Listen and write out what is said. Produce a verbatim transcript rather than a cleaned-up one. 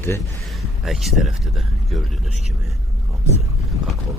Əks tərəfdə də gördüyünüz kimi hamısı.